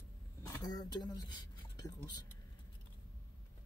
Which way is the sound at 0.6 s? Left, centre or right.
Centre.